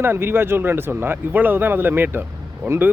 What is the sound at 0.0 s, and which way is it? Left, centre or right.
Speech, right.